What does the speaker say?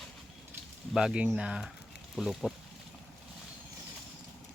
Baging na pulupot.